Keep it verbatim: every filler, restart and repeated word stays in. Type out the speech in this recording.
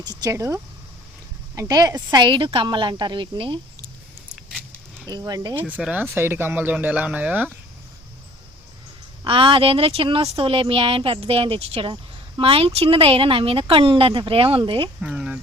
ఇచ్చాడు. అంటే సైడ్ కమ్మలు అంటారు వీటిని. ఇవ్వండి. చూసారా సైడ్ కమ్మలు చూడండి ఎలా ఉన్నాయో. ఆ, అదేంద్ర చిన్న వస్తువులే, మీ ఆయన పెద్దదే అని తెచ్చిచ్చాడు. మా ఆయన చిన్నదైనా నా మీద కొండంత ప్రేమ ఉంది. ఉమ్.